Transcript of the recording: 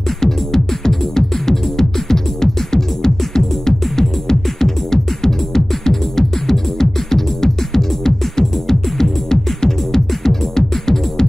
(no speech)